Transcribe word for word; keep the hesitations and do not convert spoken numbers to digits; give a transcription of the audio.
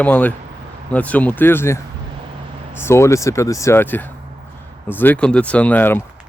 Отримали на цьому тижні Соліси п'ятдесят з кондиціонером.